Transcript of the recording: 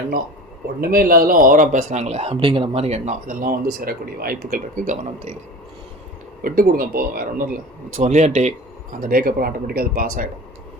எண்ணம், ஒன்றுமே இல்லாதெல்லாம் ஓவராக பேசுகிறாங்களே அப்படிங்கிற மாதிரி எண்ணம், இதெல்லாம் வந்து சேரக்கூடிய வாய்ப்புகள் இருக்குது. கவனம் தேவை. விட்டு கொடுங்க போதும், வேறு ஒன்றும் இல்லை. It's only a day. அந்த டேக்கு அப்புறம் ஆட்டோமேட்டிக்காக அது பாஸ் ஆகிடும்.